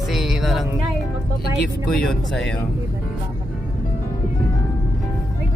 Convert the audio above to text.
Kasi na lang i-gift ko yun sa'yo.